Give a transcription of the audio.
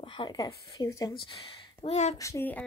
I had to get a few things. We actually ended